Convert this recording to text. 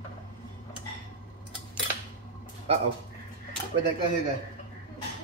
Uh-oh. Where'd that go? Here go.